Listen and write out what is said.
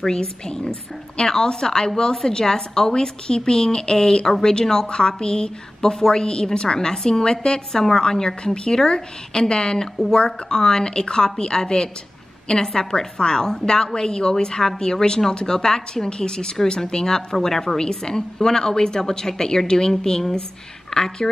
Freeze panes. And also, I will suggest always keeping a original copy before you even start messing with it somewhere on your computer, and then work on a copy of it in a separate file. That way you always have the original to go back to in case you screw something up for whatever reason. You want to always double check that you're doing things accurately.